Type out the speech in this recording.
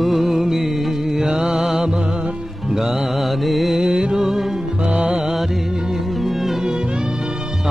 তুমি আমার গানের পারে।